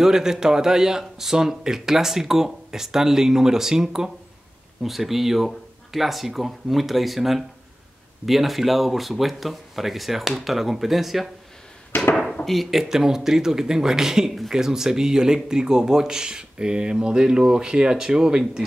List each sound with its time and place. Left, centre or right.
0.0 s a man's voice: centre
12.4 s a man's voice: centre